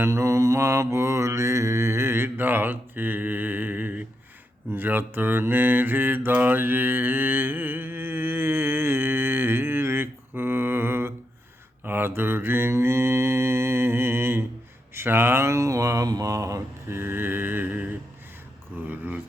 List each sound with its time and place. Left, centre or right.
0.0 s mantra: right
14.9 s speech: right
16.0 s mantra: right
16.9 s mantra: right
18.8 s a sound: right